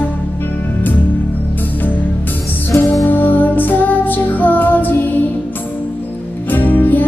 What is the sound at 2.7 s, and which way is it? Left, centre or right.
Music, left.